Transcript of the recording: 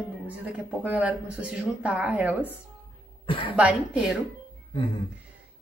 Búzios. Daqui a pouco a galera começou a se juntar a elas. O bar inteiro. Uhum.